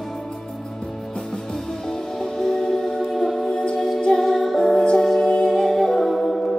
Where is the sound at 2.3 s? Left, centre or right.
Centre.